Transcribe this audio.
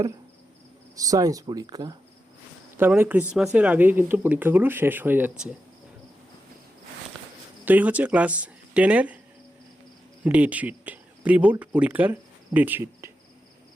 Science পরীক্ষা। তার মানে ক্রিসমাসের আগেই কিন্তু পরীক্ষাগুলো শেষ হয়ে যাচ্ছে। তো এই হচ্ছে ক্লাস 10-এর date sheet, pre-board পরীক্ষার ডেট শিট।